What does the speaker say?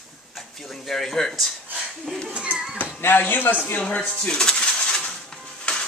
I'm feeling very hurt. Now you must feel hurt too.